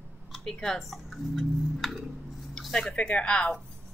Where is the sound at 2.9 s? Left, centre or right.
Left.